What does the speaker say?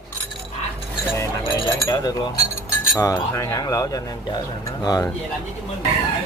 Này mặt này vẫn chở được luôn. Hai hãng lỗ cho anh em chở là nó. Rồi.